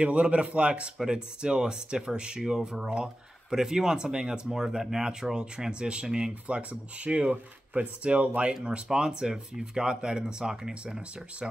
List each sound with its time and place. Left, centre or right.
0.0 s speech: right
6.4 s speech: right
8.8 s speech: centre